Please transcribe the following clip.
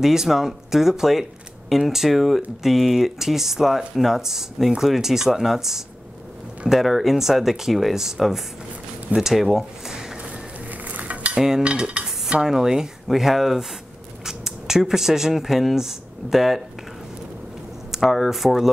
These mount through the plate into the T-slot nuts, the included T-slot nuts that are inside the keyways of the table. And finally, we have two precision pins that are for